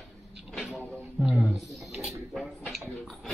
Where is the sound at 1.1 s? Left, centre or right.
Centre.